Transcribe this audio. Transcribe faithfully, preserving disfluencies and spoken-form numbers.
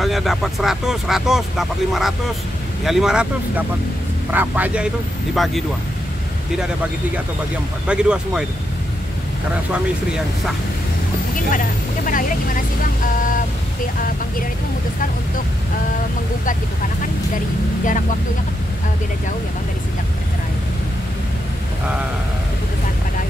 Misalnya dapat seratus, seratus, dapat lima ratus, ya lima ratus, dapat berapa aja itu dibagi dua. Tidak ada bagi tiga atau bagi empat, bagi dua semua itu. Karena suami istri yang sah. Mungkin pada mungkin pada akhirnya gimana sih Bang, uh, uh, Bang Gideon itu memutuskan untuk uh, menggugat gitu, karena kan dari jarak waktunya kan uh, beda jauh ya Bang dari sejak bercerai. Uh, Keputusan pada